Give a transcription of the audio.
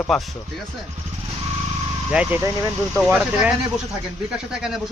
500। ঠিক আছে? যাই যেটাই নেবেন দ্রুত অর্ডার দেবেন। বিকাশে টাকা নিয়ে বসে থাকেন, বিকাশে টাকা নিয়ে বসে।